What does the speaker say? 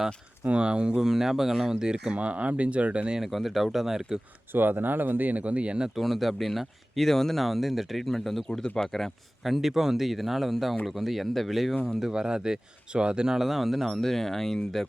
உங்கள் ஞாபகம்லாம் வந்து இருக்குமா அப்படின்னு சொல்லிட்டு வந்து எனக்கு வந்து டவுட்டாக தான் இருக்குது. ஸோ அதனால் வந்து எனக்கு வந்து என்ன தோணுது அப்படின்னா, இதை வந்து நான் வந்து இந்த ட்ரீட்மெண்ட் வந்து கொடுத்து பார்க்குறேன். கண்டிப்பாக வந்து இதனால் வந்து அவங்களுக்கு வந்து எந்த விளைவும் வந்து வராது. ஸோ அதனால தான் வந்து நான் வந்து இந்த.